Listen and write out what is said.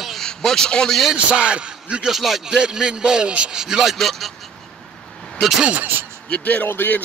But on the inside, you just like dead men bones. You like the truth. You're dead on the inside.